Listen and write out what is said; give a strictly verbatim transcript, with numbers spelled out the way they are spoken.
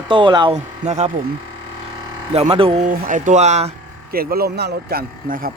โต้เรานะครับผม เดี๋ยวมาดูไอตัวเกจวัดลมหน้ารถกันนะครับ